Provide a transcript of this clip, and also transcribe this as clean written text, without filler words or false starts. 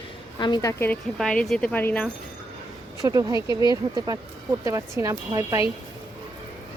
আমি তাকে রেখে বাইরে যেতে পারি না, ছোট ভাইকে বের করতে পারছি না, ভয় পাই।